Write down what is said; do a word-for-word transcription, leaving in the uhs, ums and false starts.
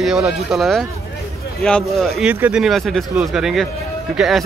ये वाला जूता लाया है, ये आप ईद के दिन ही वैसे डिस्क्लोज करेंगे क्योंकि ऐसे।